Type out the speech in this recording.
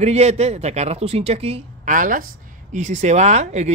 Grillete, te agarras tu cincha aquí, alas, y si se va el